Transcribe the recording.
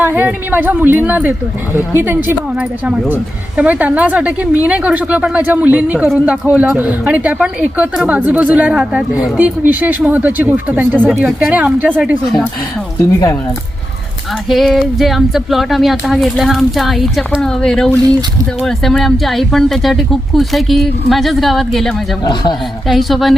आहे आणि मी माझ्या मुलींना देतोय, ही त्यांची भावना आहे त्याच्या मागची. त्यामुळे त्यांना असं वाटतं की मी नाही करू शकलो, पण माझ्या मुलींनी करून दाखवलं आणि त्या पण एकत्र बाजूबाजूला राहतात. ती एक विशेष महत्वाची गोष्ट त्यांच्यासाठी वाटते आणि आमच्यासाठी सुद्धा. तुम्ही काय म्हणाल? हे जे आमचं प्लॉट आम्ही आता हा घेतला, हा आमच्या आईच्या पण वेरवली जवळ असल्यामुळे आमची आई पण त्याच्यासाठी खूप खुश आहे की माझ्याच गावात गेल्या माझ्या मुली. त्या हिशोबाने.